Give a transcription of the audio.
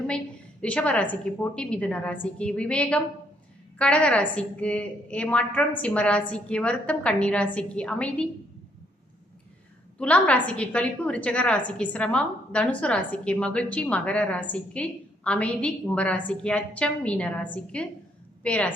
பெருமை, ரிஷபராசிக்கு போட்டி, மிதுன ராசிக்கு விவேகம், கடக ராசிக்கு ஏமாற்றம், சிம்மராசிக்கு வருத்தம், கன்னி ராசிக்கு அமைதி, துலாம் ராசிக்கு களிப்பு, விருச்சக ராசிக்கு சிரமம், தனுசு ராசிக்கு மகிழ்ச்சி, மகர ராசிக்கு அமைதி, கும்பராசிக்கு அச்சம், மீன ராசிக்கு பேராசை.